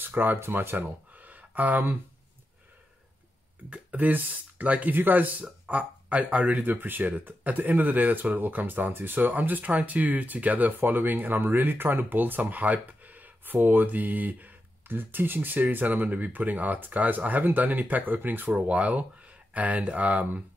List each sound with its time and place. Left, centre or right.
0.0 s speech: right
3.7 s speech: right
5.7 s speech: right
18.5 s speech: right